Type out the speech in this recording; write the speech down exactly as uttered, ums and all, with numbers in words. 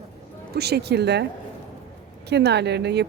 Bu şekilde kenarlarını